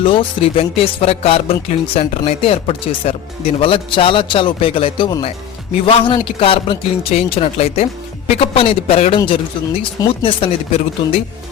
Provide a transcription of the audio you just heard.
లో Shri Venkateswara carbon cleaning centre అయితే ఏర్పాటు చేశారు. దీనివల్ల చాలా చాలా ఉపయోగాలు అయితే ఉన్నాయి. మీ వాహనానికి కార్బన్ క్లీనింగ్ చేయించినట్లయితే పికప్ అనేది పెరగడం జరుగుతుంది, స్మూత్నెస్ అనేది పెరుగుతుంది.